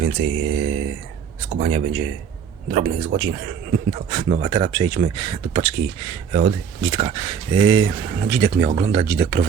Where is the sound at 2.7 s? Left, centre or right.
Right.